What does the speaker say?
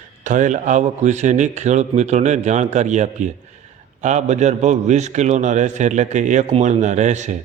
થયેલ આવક વિશેની ખેડૂત મિત્રોને જાણકારી આપીએ. આ બજાર ભાવ 20 કિલોના રહેશે, એટલે કે એક મણના રહેશે.